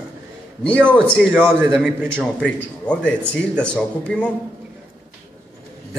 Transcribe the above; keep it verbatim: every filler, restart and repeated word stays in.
Nije ovo cilj ovde da mi pričamo priču, ovde je cilj da se okupimo,